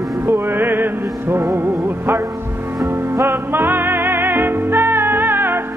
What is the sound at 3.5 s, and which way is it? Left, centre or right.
Music, right.